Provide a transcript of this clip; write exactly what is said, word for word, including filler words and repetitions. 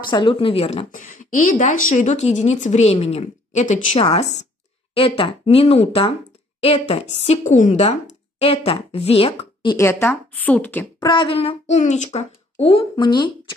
Абсолютно верно. И дальше идут единицы времени. Это час, это минута, это секунда, это век и это сутки. Правильно, умничка. Умничка.